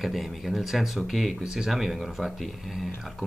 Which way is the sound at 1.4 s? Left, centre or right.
Centre.